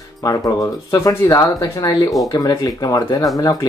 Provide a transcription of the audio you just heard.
ಮಾಡ್ಕೊಳ್ಬೋದು. So friends, ಇದಾದ ತಕ್ಷಣ ಇಲ್ಲಿ ಓಕೆ ಮೇಲೆ ಕ್ಲಿಕ್ ಮಾಡ್ತೇನೆ. ಆದ್ಮೇಲೆ ನಾವು ಕ್ಲಿಕ್.